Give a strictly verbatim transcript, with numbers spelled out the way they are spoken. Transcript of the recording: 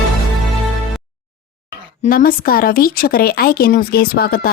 ನಮಸ್ಕಾರ ವೀಕ್ಷಕರೇ, ಆಯ್ಕೆ ನ್ಯೂಸ್ಗೆ ಸ್ವಾಗತ.